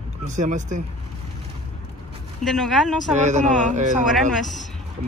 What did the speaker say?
¿Cómo se llama este? De nogal, ¿no? Sabor como sabor a nuez.